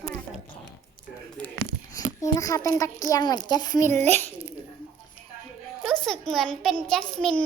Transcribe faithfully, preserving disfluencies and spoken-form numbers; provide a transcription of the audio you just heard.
มากเลยค่ะ นี่นะคะเป็นตะเกียงเหมือนจัสมินเลย รู้สึกเหมือนเป็นจัสมิน.